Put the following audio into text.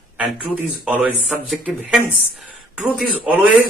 And truth is always subjective, hence truth is always.